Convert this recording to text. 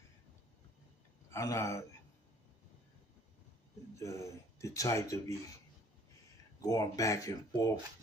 I'm not the type to be going back and forth.